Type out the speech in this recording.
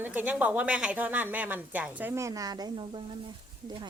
ก็ยังบอกว่าแม่ให้เท่านั้นแม่มั่นใจ ใจแม่นาได้หนูเบิ่งนะแม่เดี๋ยวให้